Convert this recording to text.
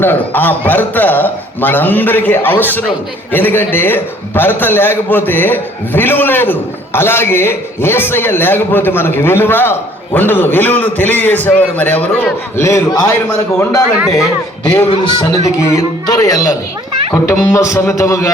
ఆ భర్త మనందరికీ అవసరం. ఎందుకంటే భర్త లేకపోతే విలువ లేదు. అలాగే యేసయ్య లేకపోతే మనకి విలువ ఉండదు. విలువను తెలియజేసేవారు మరి ఎవరు లేరు. ఆయన మనకు ఉండాలంటే దేవుని సన్నిధికి ఇద్దరు వెళ్ళాలి, కుటుంబ సమితముగా.